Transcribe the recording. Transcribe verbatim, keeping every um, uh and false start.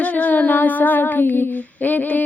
दर्शनासाठी येते.